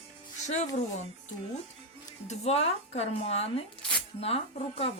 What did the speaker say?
Шеврон тут, два кармани на рукава.